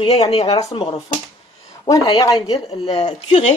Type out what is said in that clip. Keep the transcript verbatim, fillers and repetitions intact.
يعني على راس المغرف. وهنايا غادي ندير الكوري.